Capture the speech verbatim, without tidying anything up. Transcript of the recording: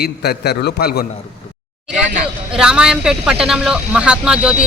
తదితరులు పాల్గొన్నారు. ఈరోజు రామాయంపేట పట్టణంలో మహాత్మా జ్యోతి.